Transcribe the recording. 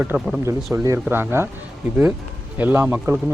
நிறைவேற்றப்படும் சொல்லியிருக்கிறாங்க. இது எல்லா மக்களுக்குமே.